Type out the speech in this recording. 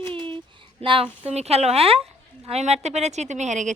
নাও তুমি খেলো। হ্যাঁ, আমি মারতে পেরেছি, তুমি হেরে গেছো।